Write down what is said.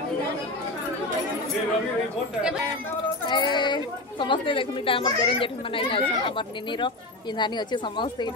ସମସ୍ତେ ଦେଖୁନ୍, ଏଇଟା ଆମର ଦେରେନ୍ ଜେଠନ୍ ମାନେ ଏଇଟା ଅଛନ୍, ଆମର ନିନିର ପିନ୍ଧାନି ଅଛି, ସମସ୍ତେ।